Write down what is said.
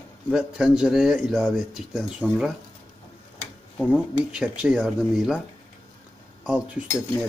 Ve tencereye ilave ettikten sonra onu bir kepçe yardımıyla alt üst etmeye.